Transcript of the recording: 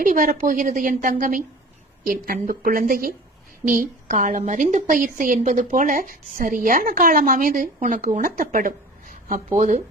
வரப்போகிறது என் தங்கமே. என் அன்பு குழந்தையே, நீ காலம் அறிந்து பயிர் செய் என்பது போல சரியான காலம் அமைந்து உனக்கு உணர்த்தப்படும். அப்போது.